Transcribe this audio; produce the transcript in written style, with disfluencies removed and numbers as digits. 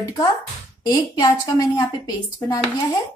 का एक प्याज का मैंने यहाँ पे पेस्ट बना लिया है।